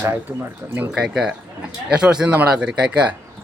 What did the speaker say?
ಕಾಯ್ಕೆ ಮಾಡ್ತಾರೆ. ನಿಮ್ಮ ಕಾಯ್ಕ ಎಷ್ಟು ವರ್ಷದಿಂದ ಮಾಡತ್ತೀರಿ ಕಾಯ್ಕ?